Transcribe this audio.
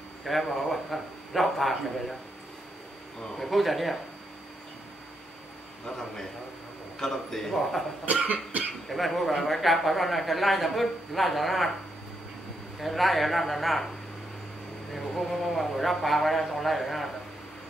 แกบอกว่ารับปากกันไปแล้ว แกพูดแต่เนี้ย แล้วทำไง ก็ต้องตี บอก แต่ไม่พูดอะไรแกไปตอนนั้นแกไล่แต่พืชไล่แต่นาด แกไล่ระนาด นี่ผมก็ว่ารับปากไว้แล้วต้องไล่ระนาด